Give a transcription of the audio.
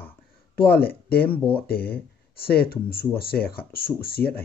Tua le teembawte se thum sua se khat suhsiat.